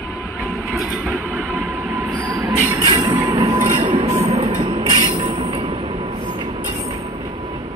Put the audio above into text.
(no speech)